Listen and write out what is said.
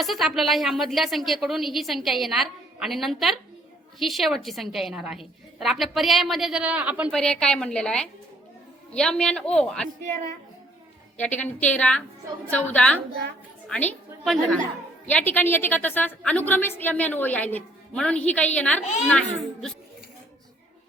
तसंच आपल्याला ह्या मधल्या संख्येकडून ही संख्या येणार आणि नंतर ही शेवटची संख्या येणार आहे. तर आपल्या पर्यायामध्ये जर आपण पर्याय काय म्हणलेला आहे? MNO. या ठिकाणी 13, 14 आणि 15 या ठिकाणी येते का? तसंच अनुक्रमेच MNO यायलेत, म्हणून ही काही येणार नाही.